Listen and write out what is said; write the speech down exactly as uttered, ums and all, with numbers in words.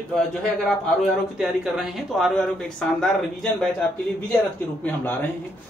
जो है अगर आप R O R O की तैयारी कर रहे हैं तो R O R O का एक शानदार रिवीजन बैच आपके लिए विजय रथ के रूप में हम ला रहे हैं।